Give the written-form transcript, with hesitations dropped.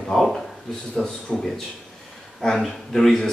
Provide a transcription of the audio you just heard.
About this is the screw gauge, and there is a